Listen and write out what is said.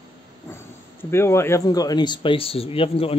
You'll be alright, you haven't got any spaces, you haven't got